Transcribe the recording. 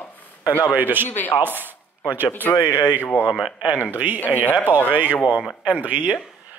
En nou ben je dus Nu ben je af. Want je hebt twee regenwormen en een 3. En je hebt al regenwormen en drieën.